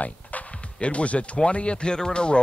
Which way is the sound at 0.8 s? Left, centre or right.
Left.